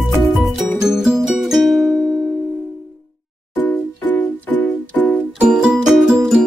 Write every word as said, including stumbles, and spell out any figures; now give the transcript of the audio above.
(no speech)